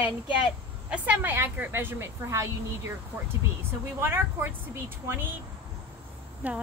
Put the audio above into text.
And get a semi-accurate measurement for how you need your court to be. So we want our courts to be 29.